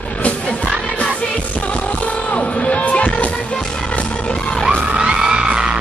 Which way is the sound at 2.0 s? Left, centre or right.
Left.